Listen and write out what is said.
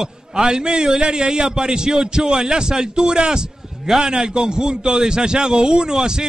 Al medio del área ahí apareció Ochoa en las alturas. Gana el conjunto de Sayago 1-0.